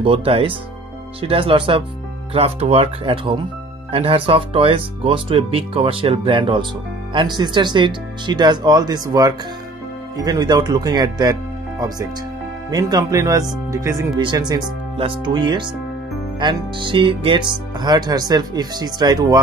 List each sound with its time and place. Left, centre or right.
0.0 s speech: right
12.7 s speech: centre